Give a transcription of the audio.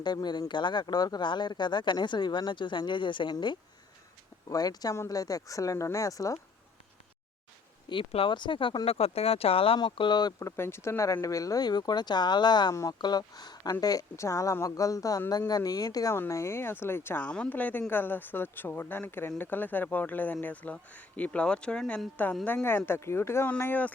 అంటే మీరు ఇంకెలాగ అక్కడ వరకు రాలేరు కదా, కనీసం ఇవన్నీ చూసి ఎంజాయ్ చేసేయండి. వైట్ చామంతులు అయితే ఎక్సలెంట్ ఉన్నాయి అసలు. ఈ ఫ్లవర్సే కాకుండా కొత్తగా చాలా మొక్కలు ఇప్పుడు పెంచుతున్నారండి వీళ్ళు. ఇవి కూడా చాలా మొక్కలు అంటే చాలా మొగ్గలతో అందంగా నీట్గా ఉన్నాయి. అసలు ఈ చామంతులు అయితే ఇంకా అసలు చూడడానికి రెండు కళ్ళు సరిపోవట్లేదండి అసలు. ఈ ఫ్లవర్ చూడండి ఎంత అందంగా ఎంత క్యూట్గా ఉన్నాయో.